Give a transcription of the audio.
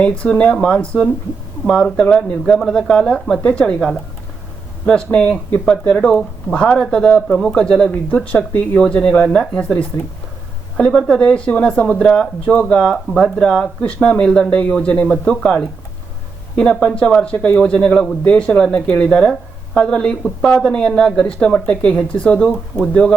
ನೈಸೂನ್ಯ monsoon ಮಾರುತಗಳ ನಿರ್ಗಮನದ ಕಾಲ ಮತ್ತು ಚಳಿಗಾಲ. ಪ್ರಶ್ನೆ 22, ಭಾರತದ ಪ್ರಮುಖ ಜಲ ವಿದ್ಯುತ್ ಶಕ್ತಿ ಯೋಜನೆಗಳನ್ನು ಹೆಸರಿಸ್ರಿ. ಅಲ್ಲಿ ಬರ್ತದೆ ಶಿವನ ಸಮುದ್ರ, ಜೋಗ, ಭದ್ರಾ, ಕೃಷ್ಣ ಮೇಲ್ದಂಡೆ ಯೋಜನೆ ಮತ್ತು ಕಾಳಿ. ಇನ್ನು ಪಂಚವಾರ್ಷಿಕ ಯೋಜನೆಗಳ ಉದ್ದೇಶಗಳನ್ನು ಕೇಳಿದ್ದಾರೆ. ಅದರಲ್ಲಿ ಉತ್ಪಾದನೆಯನ್ನು ಗರಿಷ್ಠ ಮಟ್ಟಕ್ಕೆ ಹೆಚ್ಚಿಸೋದು, ಉದ್ಯೋಗ.